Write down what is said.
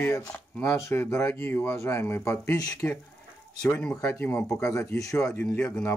Привет, наши дорогие и уважаемые подписчики! Сегодня мы хотим вам показать еще один лего.